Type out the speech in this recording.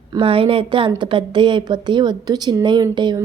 మా ఆయన అయితే అంత పెద్దవి అయిపోతాయి వద్దు, చిన్నవి ఉంటే.